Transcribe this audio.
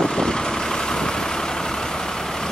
(no speech)